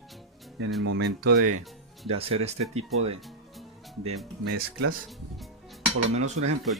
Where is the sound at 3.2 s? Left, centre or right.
Centre.